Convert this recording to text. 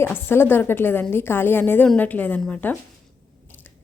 అస్సలు దొరకట్లేదండి, ఖాళీ అనేది ఉండట్లేదు అనమాట.